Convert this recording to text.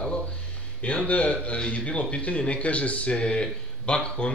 I onda je bilo pitanje, ne kaže se bak.